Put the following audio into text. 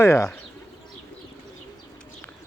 Ya.